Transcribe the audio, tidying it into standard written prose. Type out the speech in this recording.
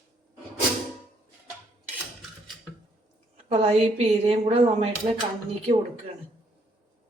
അപ്പോൾ ഈ പീരയും കൂടെ സോമേട്ടന് കഞ്ഞിക്ക് കൊടുക്കുകയാണ്.